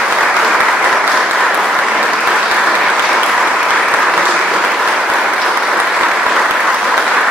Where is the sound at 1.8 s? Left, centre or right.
Centre.